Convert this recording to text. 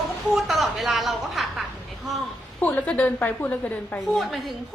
ก็พูดตลอดเวลาเราก็ผ่าตัดอยู่ในห้อง พูดแล้วก็เดินไปพูดแล้วก็เดินไป พูดหมายถึง